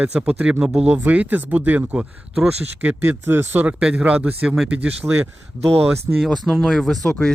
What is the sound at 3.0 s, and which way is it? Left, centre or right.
Speech, right.